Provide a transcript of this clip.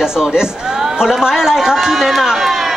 だそうです。ผลไม้อะไรครับที่แนะนำ？